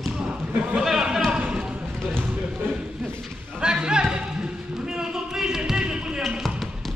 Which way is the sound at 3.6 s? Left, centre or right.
Right.